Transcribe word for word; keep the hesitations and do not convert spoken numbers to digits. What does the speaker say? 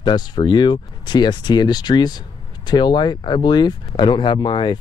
Best for you. T S T Industries tail light, I believe. I don't have my